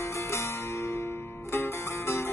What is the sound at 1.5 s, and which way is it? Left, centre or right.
Music, left.